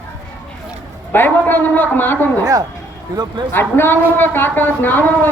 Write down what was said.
Bible గ్రంథంలో ఒక మాట ఉంది, అజ్ఞానంలో కాక జ్ఞానంలో.